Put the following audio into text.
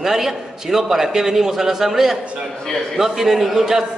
Sino para qué venimos a la asamblea. No tiene ningún chance.